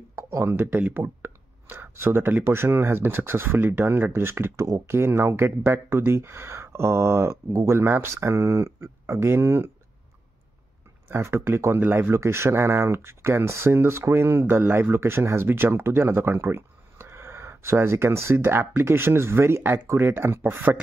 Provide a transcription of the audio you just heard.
On the teleport. So the teleportation has been successfully done. Let me just click to OK. Now get back to the Google Maps, and again I have to click on the live location, and I can see in the screen the live location has been jumped to the another country. So as you can see, the application is very accurate and perfect.